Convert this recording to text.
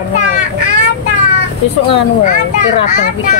Besok nganu wae, kirabang pisan.